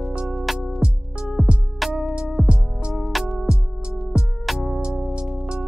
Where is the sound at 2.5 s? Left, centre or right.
Centre.